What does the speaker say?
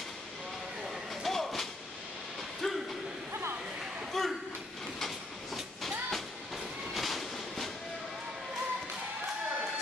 1, 2, 3.